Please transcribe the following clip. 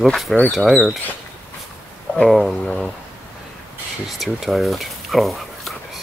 Looks very tired. Oh no. She's too tired. Oh my goodness.